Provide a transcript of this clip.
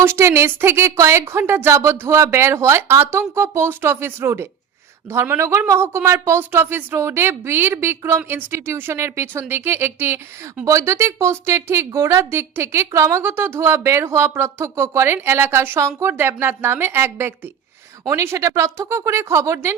পোস্টের নিচ থেকে কয়েক ঘন্টা যাবৎ ধোঁয়া বের হওয়ায় আতঙ্ক পোস্ট অফিস রোডে। ধর্মনগর মহকুমার পোস্ট অফিস রোডে বীর বিক্রম ইনস্টিটিউশনের পিছন দিকে একটি বৈদ্যুতিক পোস্টের ঠিক গোড়ার দিক থেকে ক্রমাগত ধোঁয়া বের হওয়া প্রত্যক্ষ করেন এলাকার শঙ্কর দেবনাথ নামে এক ব্যক্তি। উনি সেটা প্রত্যক্ষ করে খবর দেন।